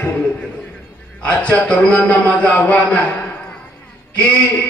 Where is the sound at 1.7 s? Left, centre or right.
Centre.